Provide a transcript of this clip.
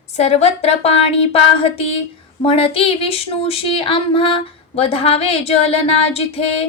सर्वत्र पाणी पाहती. म्हणती विष्णूशी आम्हा वधावे जल ना जिथे.